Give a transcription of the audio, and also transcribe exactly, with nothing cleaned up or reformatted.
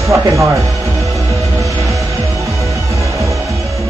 Fucking hard.